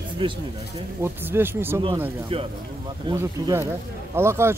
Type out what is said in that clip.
35 ming, aka. 35 ming so'mdan ekan. Tugadi. O'zi tugadi. Aloqa.